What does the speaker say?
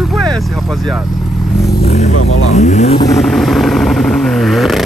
Turbo S, rapaziada. E vamos, olha lá.